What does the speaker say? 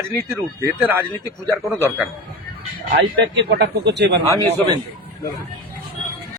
রাজনীতির ঊর্ধ্বে, এতে রাজনীতি খোঁজার কোনো দরকার নেই। আইপ্যাককে কটাক্ষ করছে এবার। আমি এসবে নেই।